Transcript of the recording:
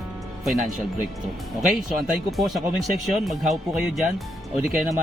Financial breakthrough. Okay? So antayin ko po sa comment section, mag-how po kayo dyan o di kaya naman.